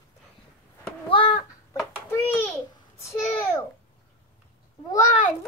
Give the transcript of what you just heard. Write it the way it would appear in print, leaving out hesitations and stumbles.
1, wait, 3, 2, 1.